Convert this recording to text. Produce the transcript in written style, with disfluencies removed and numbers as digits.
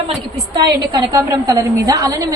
మనకి పిస్తా అండ్ కనకాంబరం కలర్ మీద అలానే.